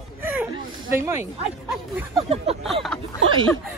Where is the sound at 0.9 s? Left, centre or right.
Centre.